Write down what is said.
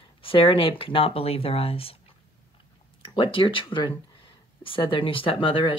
Sarah and Abe could not believe their eyes. "What dear children," said their new stepmother as